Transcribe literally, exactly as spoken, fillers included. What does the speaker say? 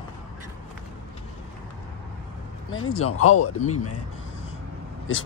Man, this junk hard to me, man. It's